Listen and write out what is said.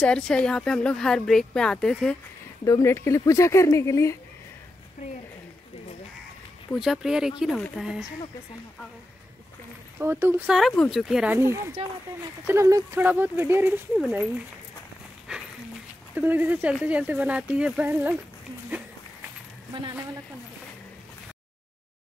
Church है, यहाँ पे हम लोग हर ब्रेक में आते थे 2 मिनट के लिए पूजा करने के लिए। पूजा प्रेयर एक ही ना होता है। ओ तुम सारा घूम चुकी है रानी। चलो हम लोग थोड़ा बहुत वीडियो रील्स नहीं बनाई, तुम लोग जैसे चलते चलते बनाती है बहन लोग। बनाने वाला कौन है?